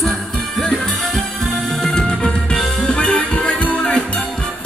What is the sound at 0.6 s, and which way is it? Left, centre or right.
Music, centre.